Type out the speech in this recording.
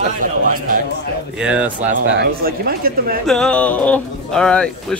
Last pack. Yes, last pack. I was like, you might get the mag. No. All right. Wish.